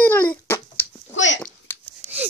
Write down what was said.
Quit.